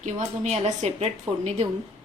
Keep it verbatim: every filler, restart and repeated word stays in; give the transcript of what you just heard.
किंवा तुम्ही याला सेपरेट फोडणी देऊन.